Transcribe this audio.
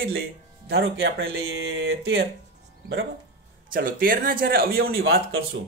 લઈએ, ધારો કે આપણે લઈએ 13, બરાબર? ચાલો, 13ના જ્યારે અવયવની વાત કરશું.